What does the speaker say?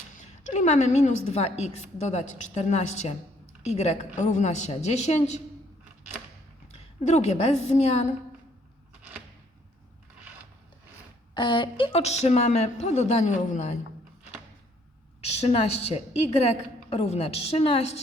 Czyli mamy minus 2x dodać 14y równa się 10. Drugie bez zmian. I otrzymamy po dodaniu równań 13y równe 13.